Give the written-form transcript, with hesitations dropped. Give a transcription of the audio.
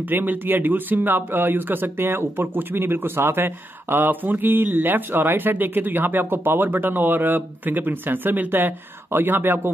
Tray मिलती है, dual SIM आप यूज कर सकते हैं। ऊपर कुछ भी नहीं, बिल्कुल साफ है। फोन की left right side देखें तो यहाँ पे आपको पावर बटन और फिंगरप्रिंट सेंसर मिलता है और यहाँ पे आपको।